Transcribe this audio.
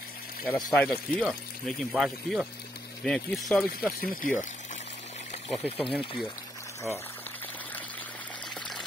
Ela sai daqui, ó. Vem aqui embaixo aqui, ó. Vem aqui e sobe aqui pra cima aqui, ó. Como vocês estão vendo aqui, ó. Ó.